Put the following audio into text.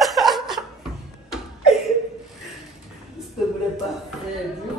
S'il te plaît pas.